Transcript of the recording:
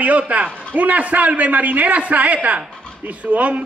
Gaviota, una salve marinera saeta y su hombre.